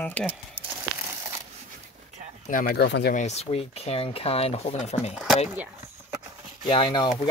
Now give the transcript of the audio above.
Okay. Now my girlfriend's gonna be sweet, caring, kind, holding it for me, right? Yes. Yeah, I know. We